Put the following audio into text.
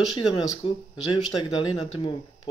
Doszli do wniosku, że już tak dalej na tym.